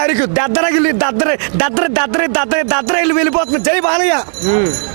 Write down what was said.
దద్దరగిలి దద్దర దద్దర దద్దర దద్దర దద్దర వెళ్ళిపోతుంది. జై బాలయ్య.